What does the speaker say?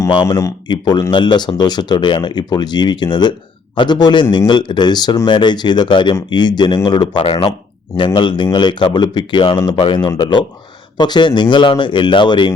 മാമനും ഇപ്പോൾ നല്ല സന്തോഷത്തോടെയാണ് ഇപ്പോൾ ജീവിക്കുന്നത്. അതുപോലെ നിങ്ങൾ രജിസ്റ്റർ മാരേജ് ചെയ്ത കാര്യം ഈ ജനങ്ങളോട് പറയണം. ഞങ്ങൾ നിങ്ങളെ കബളിപ്പിക്കുകയാണെന്ന് പറയുന്നുണ്ടല്ലോ, പക്ഷേ നിങ്ങളാണ് എല്ലാവരെയും.